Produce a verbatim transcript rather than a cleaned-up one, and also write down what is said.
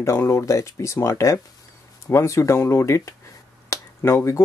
Download the H P Smart app. Once you download it, now we go.